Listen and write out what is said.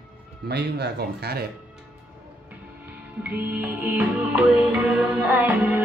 Máy chúng ta còn khá đẹp. Vì yêu quê hương anh.